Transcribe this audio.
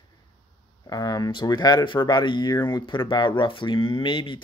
So we've had it for about a year, and we put about roughly maybe